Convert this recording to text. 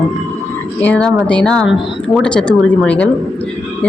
இதுதான் பார்த்திங்கன்னா ஊட்டச்சத்து உறுதிமொழிகள்.